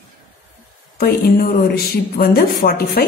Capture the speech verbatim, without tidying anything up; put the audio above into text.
இப்போ இன்னொரு ஒரு ஷிப் வந்து ஃபார்ட்டி ஃபைவ்.